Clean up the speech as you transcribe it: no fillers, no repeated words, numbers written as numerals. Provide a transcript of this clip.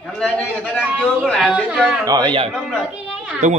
Nhanh lên đi, người ta đang chưa có làm gì hết trơn. Rồi bây giờ Tôi.